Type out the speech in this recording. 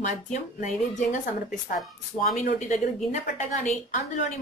మద్యం నైవేద్యంగా సమర్పిస్తారు. స్వామి నోటి దగ్గర గిన్నె పెట్టగానే అందులోని